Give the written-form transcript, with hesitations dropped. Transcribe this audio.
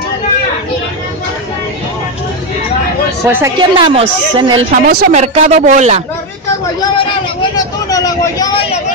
Pues aquí andamos, en el famoso Mercado Bola. La rica guayaba era la buena tuna, la guayaba y la buena.